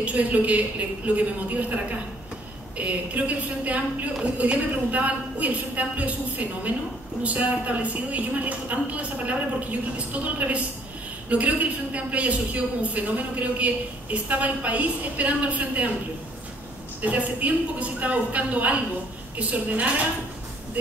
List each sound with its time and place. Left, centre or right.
0.0 s a man's voice: right
2.8 s a man's voice: right
17.0 s a man's voice: right